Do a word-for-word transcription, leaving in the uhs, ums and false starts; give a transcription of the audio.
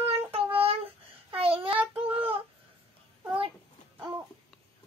Teman-teman, hari ini aku mau, mau, mau.